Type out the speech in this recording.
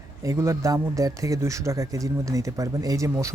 এগুলোর দামও 150 থেকে 200 টাকা কেজির মধ্যে নিতে পারবেন। এই যে।